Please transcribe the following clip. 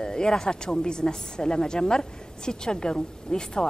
የራሳቸውን ቢዝነስ ለመጀመር ሲቸገሩ ይስተዋላል።